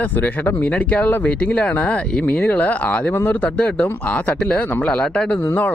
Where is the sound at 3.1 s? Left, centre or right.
Left.